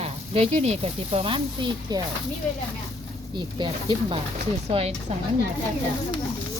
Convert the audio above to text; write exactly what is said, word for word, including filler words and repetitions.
เหลืออยู่นี่ก็สิประมาณสี่แก้ว มีไว้แล้วเนี่ย อีกแปดสิบบาทซื้อซอยสั่งมันหมดแล้วจ้ะ